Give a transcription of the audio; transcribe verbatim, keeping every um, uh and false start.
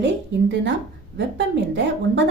இன்று நாம் வெப்பம் என்ற ஒன்பதாம்.